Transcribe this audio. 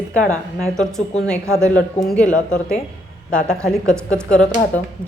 काढा, नाहीतर चुकून एखादं लटकून गेलं तर ते दाताखाली कचकच करत राहतं.